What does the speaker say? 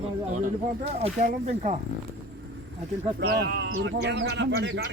అది వెళ్ళిపోతే అది వెళ్ళదు ఇంకా. అది ఇంకా వెళ్ళిపోవడం మొత్తం.